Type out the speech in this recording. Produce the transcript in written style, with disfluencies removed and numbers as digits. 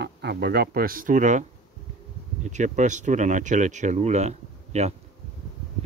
A băgat păstură. Deci e păstură în acele celule. Ia.